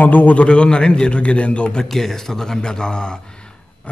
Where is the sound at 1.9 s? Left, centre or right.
Centre.